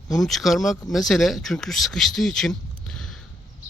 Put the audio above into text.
Bunu çıkarmak mesele çünkü sıkıştığı için.